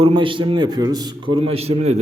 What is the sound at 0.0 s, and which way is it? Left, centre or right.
A man's voice, right.